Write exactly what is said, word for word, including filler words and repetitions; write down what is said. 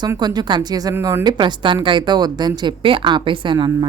కొంచెం కన్ఫ్యూజన్గా ఉండి ప్రస్తుతానికైతే వద్దని చెప్పి ఆపేసాను అనమాట.